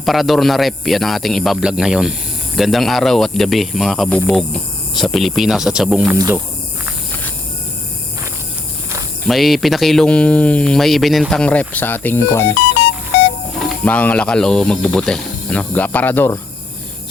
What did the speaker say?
Parador na rep, yan ang ating ibablog ngayon. Gandang araw at gabi mga kabubog sa Pilipinas at sa buong mundo. May pinakilong, may ibinentang rep sa ating kwan. Mga ngalakal o magbubute. Ano, gaparador.